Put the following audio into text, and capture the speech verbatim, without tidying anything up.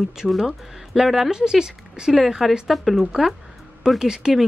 Chulo. La verdad no sé si, si le dejaré esta peluca, porque es que me